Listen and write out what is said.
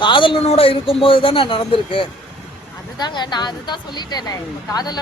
காதலனோட இருக்கும்போது தானே நடந்திருக்கு. அதுதாங்க, நான் அதுதான் சொல்லிட்டேனே. இப்ப காதலனோட.